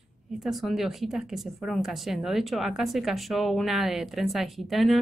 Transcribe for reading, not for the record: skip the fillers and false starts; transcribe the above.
Estas son de hojitas que se fueron cayendo. De hecho, acá se cayó una de trenza de gitana.